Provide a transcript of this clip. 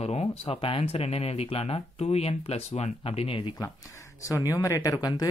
வரும். ஸோ அப்போ ஆன்சர் என்னென்னு எழுதிக்கலாம்னா 2n plus 1 அப்படின்னு எழுதிக்கலாம். ஸோ நியூமரேட்டருக்கு வந்து